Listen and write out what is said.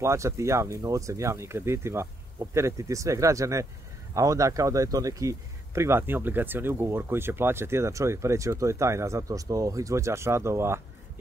Plaćati javnim novcem, javnim kreditima, opteretiti sve građane, a onda kao da je to neki privatni obligacioni ugovor koji će plaćati jedan čovjek pa reći to je tajna zato što izvođač radova.